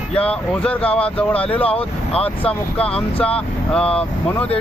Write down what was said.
या ओझर गावाजवळ आलेलो आहोत. आजचा मुक्काम आमचा मनोदेवी.